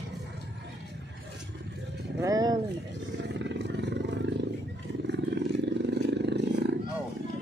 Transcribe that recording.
Really nice. Oh.